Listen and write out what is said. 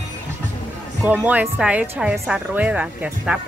Cómo está hecha esa rueda que está